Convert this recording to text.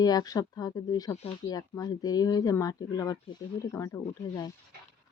এক সপ্তাহ কি 2 সপ্তাহ কি এক মাস দেরি হয়ে যায়, মাটিগুলো আবার ফেটে ফেটে কেমন একটা উঠে যায়।